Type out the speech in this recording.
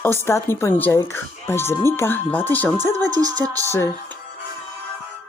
Ostatni poniedziałek października 2023.